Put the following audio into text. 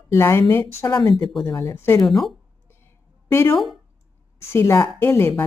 la M solamente puede valer 0, ¿no? Pero si la L